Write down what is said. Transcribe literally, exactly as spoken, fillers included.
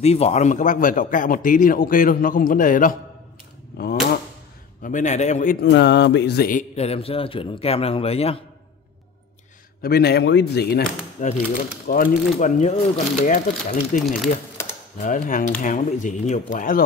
Tí vỏ rồi mà các bác về cạo cạo một tí đi là ok thôi, nó không vấn đề đâu. Đó. Và bên này đây em có ít uh, bị dỉ, đây em sẽ chuyển kem ra đấy nhá. Đây, bên này em có ít dỉ này, đây thì có, có những cái con nhỡ, con bé, tất cả linh tinh này kia. Đấy, hàng hàng nó bị dỉ nhiều quá rồi.